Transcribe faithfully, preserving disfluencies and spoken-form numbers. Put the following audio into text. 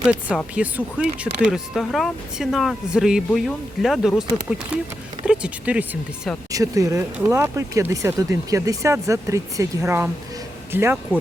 Пецап є сухий, чотириста грам, ціна з рибою для дорослих котів тридцять чотири сімдесят. чотири лапи п'ятдесят один п'ятдесят за тридцять грам. Для котиків.